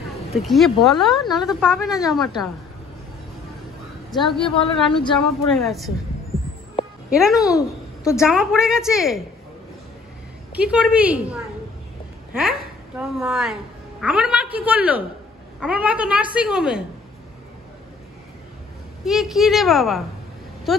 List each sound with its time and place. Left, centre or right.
0.1 s a woman's voice: centre
4.1 s a woman's voice: centre
4.4 s a woman's voice: centre
5.1 s a woman's voice: centre
7.1 s a child's voice: centre
7.5 s a sound: centre
8.2 s a woman's voice: centre
10.5 s a woman's voice: centre
12.4 s a woman's voice: centre
19.0 s a woman's voice: centre